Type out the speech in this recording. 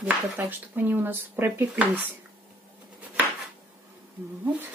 Где-то так, чтобы они у нас пропеклись. Вот.